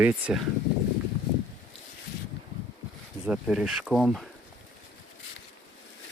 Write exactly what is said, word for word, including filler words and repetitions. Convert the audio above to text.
За пиріжком.